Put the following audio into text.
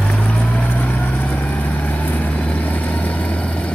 (no speech)